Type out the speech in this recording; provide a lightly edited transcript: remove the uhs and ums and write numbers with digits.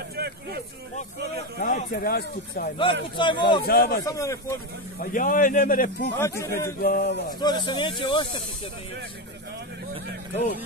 Kad se raspucaj malo. Raspucaj mog, samo da ne pobije. Pa ja je ne mere puknuti između glava. Što da se neće oštetiti jednici. To.